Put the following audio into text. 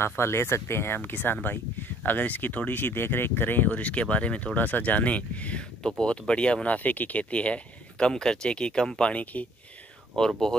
मुनाफा ले सकते हैं हम किसान भाई। अगर इसकी थोड़ी सी देख रेख करें और इसके बारे में थोड़ा सा जानें तो बहुत बढ़िया मुनाफे की खेती है, कम खर्चे की, कम पानी की और बहुत।